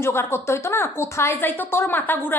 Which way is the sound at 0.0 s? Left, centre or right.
Left.